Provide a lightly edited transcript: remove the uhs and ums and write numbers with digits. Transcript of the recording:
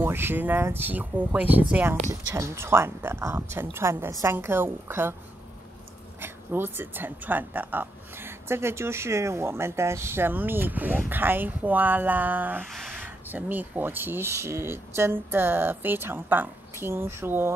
果实呢，几乎会是这样子成串的啊，成串的3颗5颗，如此成串的啊。这个就是我们的神秘果开花啦。神秘果其实真的非常棒，听说。